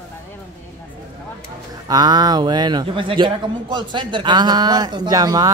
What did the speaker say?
Ah, bueno. Yo pensé que era como un call center. Que Ajá, llamaba.